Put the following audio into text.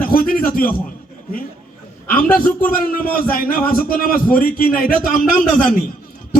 কইতে নি তুই এখন? আমরা শুক্রবার নামাজ যাই না, পাঁচ ওয়াক্ত নামাজ পড়ি কি না, এটা তো আমরা আমরা জানি।